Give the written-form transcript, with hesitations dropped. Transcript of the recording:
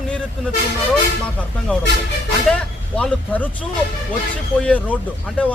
నీరెత్తినట్లున్నారో నాకు అర్థం కావడం లేదు. అంటే వాళ్ళు తరచూ వచ్చిపోయే రోడ్డు, అంటే.